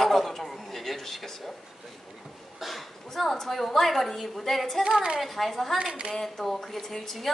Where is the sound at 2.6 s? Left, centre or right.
Centre.